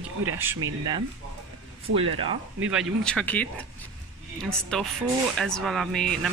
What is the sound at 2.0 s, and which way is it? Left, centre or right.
Speech, centre.